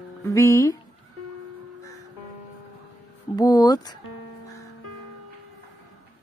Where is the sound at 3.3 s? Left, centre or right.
Centre.